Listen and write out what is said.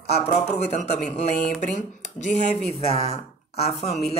Aproveitando também, lembrem de revisar a família.